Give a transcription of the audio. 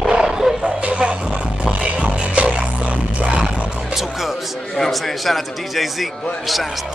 Two cups. You know what I'm saying? Shout out to DJ Zeke, the Shining Star.